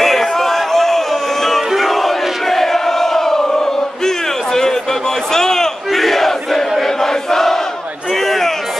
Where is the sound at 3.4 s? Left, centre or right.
Left.